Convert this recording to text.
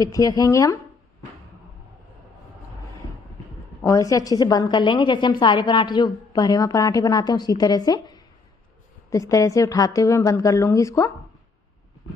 पित्थी रखेंगे हम और इसे अच्छे से बंद कर लेंगे, जैसे हम सारे पराठे जो भरे हुए पराठे बनाते हैं उसी तरह से। तो इस तरह से उठाते हुए मैं बंद कर लूँगी इसको।